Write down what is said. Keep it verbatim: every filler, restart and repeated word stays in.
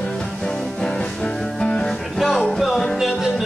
No bump, nothing.